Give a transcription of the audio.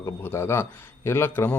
ಆಗಬಹುದಾದ ಎಲ್ಲ ಕ್ರಮ.